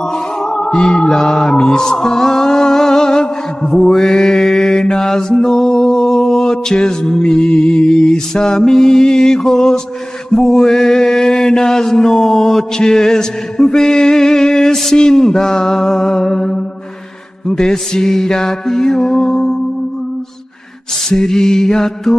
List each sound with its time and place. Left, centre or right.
0.0 s music: centre
10.3 s mantra: centre
21.1 s mantra: centre